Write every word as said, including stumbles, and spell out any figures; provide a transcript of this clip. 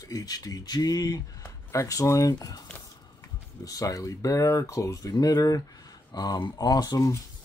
H D G, excellent. The Siley Bear, closed emitter, um, awesome.